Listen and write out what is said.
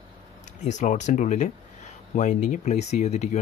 ഈ സ്ലോട്ട്സിന്റെ ഉള്ളിൽ winding place ചെയ്തിരിക്കുകയാണ്.